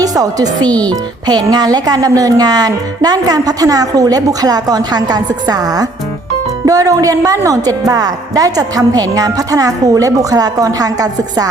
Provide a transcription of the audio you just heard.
2.4 แผนงานและการดำเนินงาน ด้านการพัฒนาครูและบุคลากรทางการศึกษา โดยโรงเรียนบ้านหนองเจ็ดบาท ได้จัดทำแผนงานพัฒนาครูและบุคลากรทางการศึกษา